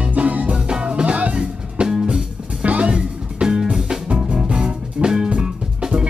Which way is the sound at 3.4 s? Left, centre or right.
Right.